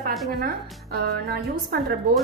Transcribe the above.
பார்த்தீங்கன்னா நான் யூஸ் பண்ணுற போல்.